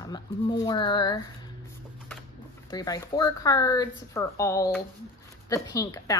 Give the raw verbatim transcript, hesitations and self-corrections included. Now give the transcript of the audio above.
Um, more three by four cards for all the pink.